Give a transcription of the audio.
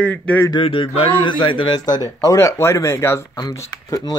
Dude. Maybe this ain't the best idea. Hold up. Wait a minute, guys. I'm just putting